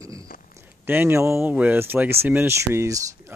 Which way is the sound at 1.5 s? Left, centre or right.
Centre.